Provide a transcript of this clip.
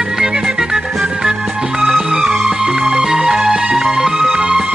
(no speech)